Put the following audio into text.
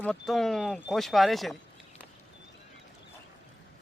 మొత్తం కోసి పారేసేది.